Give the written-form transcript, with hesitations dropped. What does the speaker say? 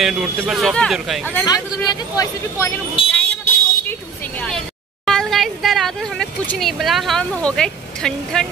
ढूंढते पर सॉफ्टी जरूर खाएंगे। अगर हम दुनिया के कोई से भी कोने में घुस जाएंगे मतलब सॉफ्टी ठूसेंगे आज। फिलहाल गाइस इधर आकर हमें कुछ नहीं मिला, हम हो गए ठंड ठंड।